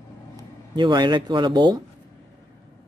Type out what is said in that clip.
Như vậy ra kết quả là 4.